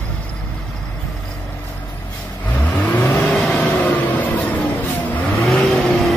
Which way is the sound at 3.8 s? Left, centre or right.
Left.